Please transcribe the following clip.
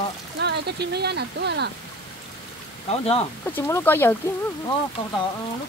Nó ai có chuyện với anh là tôi là. Có chỉ muốn lúc có giờ kia. Ô, còn tao lúc.